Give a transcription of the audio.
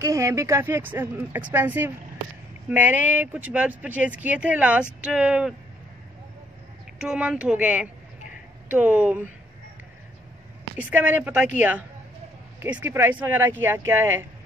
के हैं भी काफ़ी एक्सपेंसिव। मैंने कुछ बल्ब्स परचेज़ किए थे, लास्ट 2 मंथ हो गए हैं, तो इसका मैंने पता किया कि इसकी प्राइस वगैरह क्या क्या है।